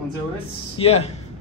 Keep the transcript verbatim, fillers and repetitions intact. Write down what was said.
One zero eight? Yeah.